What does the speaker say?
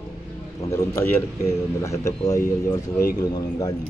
Poner un taller donde la gente pueda ir a llevar su vehículo y no lo engañen.